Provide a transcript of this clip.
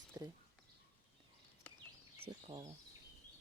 Три. Цікаво.